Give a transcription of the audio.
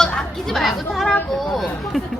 아끼지 말고 타라고.